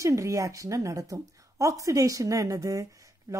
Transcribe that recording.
ரியாக்ஷனை நடத்தும். ஆக்சிடேஷன் என்னது?